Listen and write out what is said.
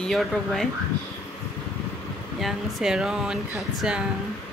Youth rok bai. Yang Seron, Khakchang.